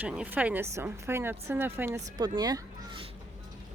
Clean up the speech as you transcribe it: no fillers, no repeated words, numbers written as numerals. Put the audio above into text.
Fajne są, fajna cena, fajne spodnie.